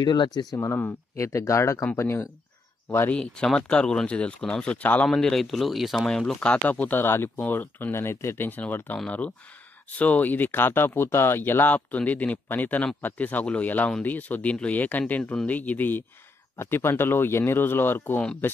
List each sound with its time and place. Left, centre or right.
0.0 s speech: left
1.1 s speech: left
3.1 s speech: centre
5.1 s speech: centre; by 18.2 s left